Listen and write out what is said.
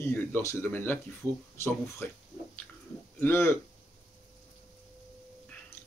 Dans ces domaines-là qu'il faut s'engouffrer. Le